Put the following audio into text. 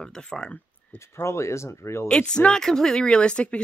Of the farm. Which probably isn't realistic. It's not completely realistic because